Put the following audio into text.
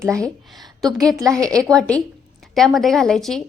आहे. तूप घेतलं आहे एक वाटी, त्यामध्ये घालायची.